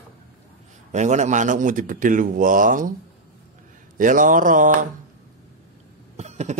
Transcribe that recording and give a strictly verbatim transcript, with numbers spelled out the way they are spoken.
Engko nek manukmu dibedil wong ya lara.